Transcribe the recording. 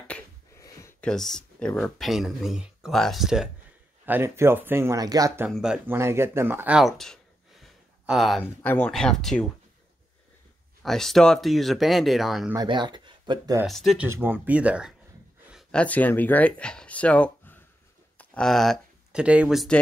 Because they were a pain in the glass to... I didn't feel a thing when I got them, but when I get them out, I won't have to... I still have to use a Band-Aid on my back, but the stitches won't be there. That's going to be great. So, today was day